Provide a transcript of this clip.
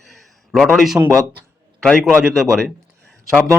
Lottery সংবাদ try করা যেতে পারে। সাবধান।